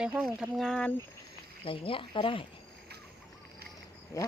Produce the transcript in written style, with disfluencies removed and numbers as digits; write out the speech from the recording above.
ในห้องทำงาน อะไรเงี้ยก็ได้ เดี๋ยว